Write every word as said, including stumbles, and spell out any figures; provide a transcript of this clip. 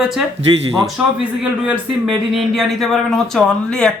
রয়েছে। জি, জি, জি। Box physical dual SIM, made in India, নিতে পারবেন হচ্ছে অনলি এক।